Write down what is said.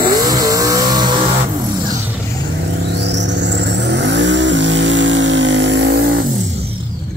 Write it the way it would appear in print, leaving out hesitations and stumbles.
(no speech)